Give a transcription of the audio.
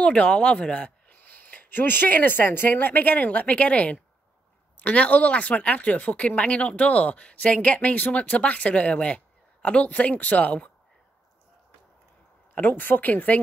Blood all over her. She was shitting herself saying, let me get in, let me get in. And that other lass went after her, fucking banging on the door, saying, get me something to batter her with. I don't think so. I don't fucking think.